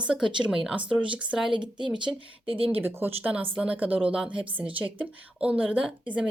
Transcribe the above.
Kaçırmayın. Astrolojik sırayla gittiğim için dediğim gibi Koç'tan Aslan'a kadar olan hepsini çektim. Onları da izlemeyi.